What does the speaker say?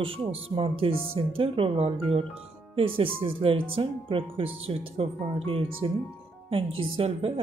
Osman dizisinde rol alıyor. Biz de sizler için Burak Özçivit ve Fahriye Evcen'in en güzel ve